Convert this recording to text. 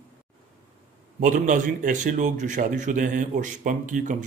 मोहतरम नाज़रीन, ऐसे लोग जो शादीशुदा हैं और स्पर्म की कमज़ोरी।